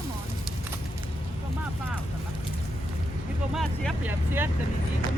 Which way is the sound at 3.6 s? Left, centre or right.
Centre.